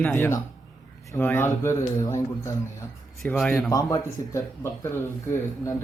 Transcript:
தீனா. 4 பேர் வாங்கி கொடுத்தாருங்க ஐயா. சிவாய. பாம்பாட்டி சித்தர் பக்தர்களுக்கு நன்றி.